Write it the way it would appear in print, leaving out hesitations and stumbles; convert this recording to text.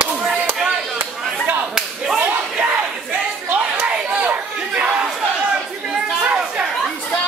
Let's go. All day! All day! Pressure!